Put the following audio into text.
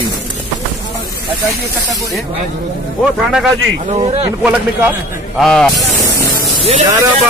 ओ थाना का जी, इनको अलग निकाल। हाँ। 11।